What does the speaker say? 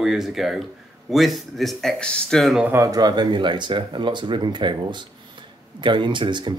Years ago with this external hard drive emulator and lots of ribbon cables going into this computer.